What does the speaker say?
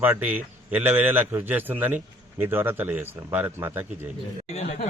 Party ఎల్లవేళలా కృషి చేస్తుందని మీ ద్వారా తెలియజేస్తున్నాం. భారత్ మాతాకి జై.